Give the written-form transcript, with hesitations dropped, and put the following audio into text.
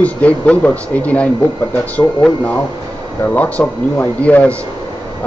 Dave Goldberg's 89 book, but that's so old now. There are lots of new ideas.